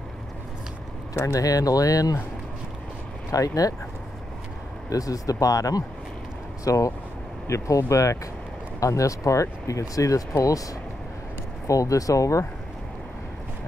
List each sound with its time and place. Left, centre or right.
1.1 s speech: left
3.3 s speech: left
4.8 s speech: left
6.6 s speech: left